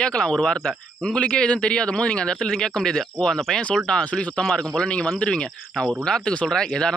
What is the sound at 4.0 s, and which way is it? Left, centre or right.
Speech, left.